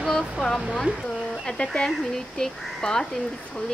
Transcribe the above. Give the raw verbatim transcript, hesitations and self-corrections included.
For a month. So at that time when we take bath in this holy.